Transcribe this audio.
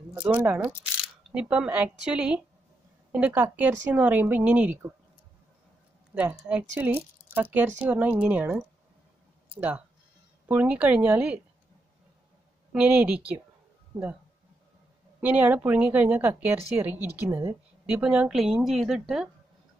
അതുകൊണ്ടാണ് ഇതിപ്പം ആക്ച്വലി ഇതിന്റെ കക്കയിറച്ചി എന്ന് പറയുമ്പോൾ ഇങ്ങനെ ഇരിക്കും. ഇതാ ആക്ച്വലി കക്കയിറച്ചി പറഞ്ഞാൽ ഇങ്ങനെയാണ്. ഇതാ പുഴുങ്ങിക്കഴിഞ്ഞാൽ ഇങ്ങനെ ഇരിക്കും. ഇതാ ഇങ്ങനെയാണ് പുഴുങ്ങിക്കഴിഞ്ഞാൽ കക്കയിറച്ചി ഇരിക്കുന്നത്. ഇതിപ്പോൾ ഞാൻ ക്ലീൻ ചെയ്തിട്ട്